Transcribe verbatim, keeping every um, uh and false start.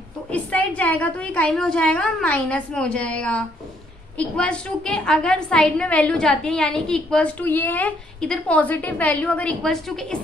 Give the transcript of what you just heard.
तो इस साइड जाएगा तो ये काई में हो जाएगा, माइनस में हो जाएगा। इक्वल्स टू के अगर साइड में वैल्यू जाती है, यानी कि इक्वल्स टू ये है, इधर पॉजिटिव वैल्यू अगर इक्वल्स टू के इस।